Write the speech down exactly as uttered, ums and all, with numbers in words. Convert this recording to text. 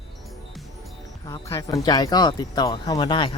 ครับใครสนใจก็ติดต่อเข้ามาได้ครับ